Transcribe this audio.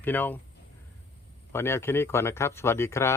พี่น้อง วันนี้เอาแค่นี้ก่อนนะครับ สวัสดีครับ